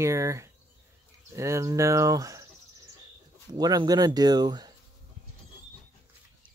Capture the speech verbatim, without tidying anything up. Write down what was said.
Here. And now what I'm gonna do.